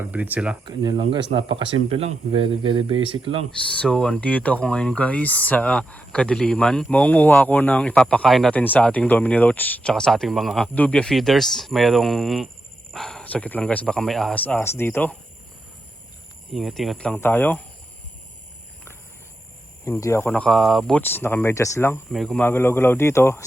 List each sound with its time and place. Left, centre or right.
0.0 s speech: centre
3.7 s speech: centre
16.5 s speech: centre
19.8 s speech: centre